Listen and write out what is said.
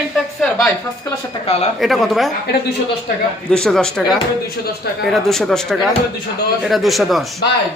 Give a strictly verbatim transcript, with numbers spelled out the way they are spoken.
ট্যাক্সের ভাই first class একটা কালার। এটা কত ভাই? এটা দুইশো দশ টাকা। দুশো দশ টাকা। এটা দুইশো দশ টাকা। এটা দুশো দশ টাকা। এটা দুইশো দশ। এটা দুশো দশ। ভাই।